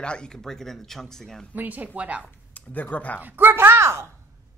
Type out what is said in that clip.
Out, you can break it into chunks again. When you take what out? The Grappao. Grappao!